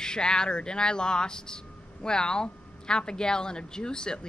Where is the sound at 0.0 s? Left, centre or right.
Centre.